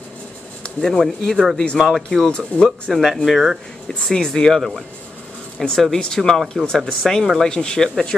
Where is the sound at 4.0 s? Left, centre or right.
Centre.